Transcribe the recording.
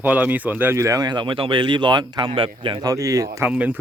พอเรามีสวนเดิมอยู่แล้วไงเราไม่ต้องไปรีบร้อนทำแบบอย่างเขาที่ทำเป็น